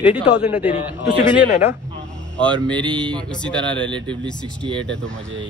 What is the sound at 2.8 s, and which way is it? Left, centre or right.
Speech, centre.